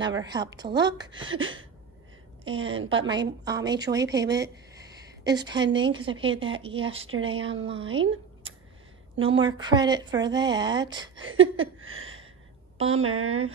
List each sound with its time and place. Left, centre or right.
0.2 s speech: centre
1.2 s a woman's voice: right
3.1 s speech: centre
9.3 s speech: centre
11.1 s a woman's voice: right
11.5 s a sound: right
12.8 s a woman's voice: right